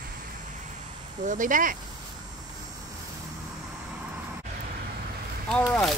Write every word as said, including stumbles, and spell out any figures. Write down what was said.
We'll be back. All right.